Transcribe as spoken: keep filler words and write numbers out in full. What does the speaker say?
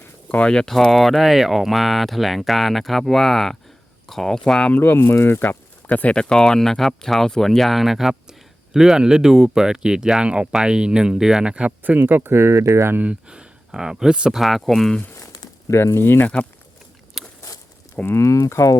กยทได้ออกมาแถลงการนะครับว่า ขอความร่วมมือกับเกษตรกรนะครับ ชาวสวนยางนะครับ เลื่อนฤดูเปิดกรีดยางออกไป หนึ่ง เดือนนะครับ ซึ่งก็คือเดือน อาพฤษภาคม เดือนนี้นะครับ ผมเข้า